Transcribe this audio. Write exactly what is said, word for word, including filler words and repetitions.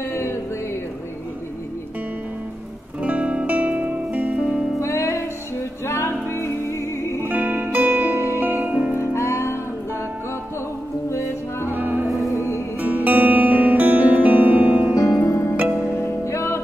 Pressure jumping and the cotton is high. You're